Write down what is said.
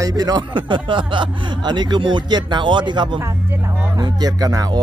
พี่น้อง อันนี้คือหมู่ 7 นาอ้อที่ครับผม ค่ะ 7 นาอ้อ หมู่ 7 กับนาอ้